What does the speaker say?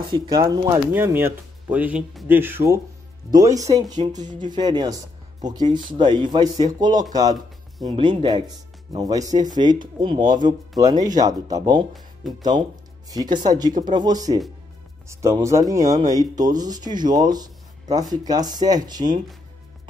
Ficar no alinhamento, pois a gente deixou 2 centímetros de diferença, porque isso daí vai ser colocado um blindex, não vai ser feito o móvel planejado, tá bom? Então fica essa dica para você. Estamos alinhando aí todos os tijolos para ficar certinho.